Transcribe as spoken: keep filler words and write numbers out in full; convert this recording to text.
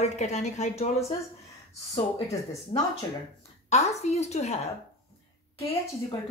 It cationic hydrolysis. So it is this. Now children, as we used to have K H is equal to